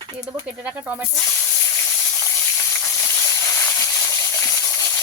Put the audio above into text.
দিয়ে দেবো কেটে রাখা টমেটো।